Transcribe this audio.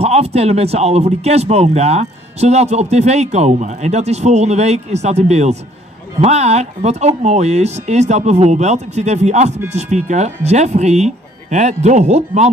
Aftellen met z'n allen voor die kerstboom daar, zodat we op tv komen. En dat is volgende week is dat in beeld. Maar wat ook mooi is, is dat bijvoorbeeld, ik zit even hier achter me te spieken, Jeffrey, hè, de hopman.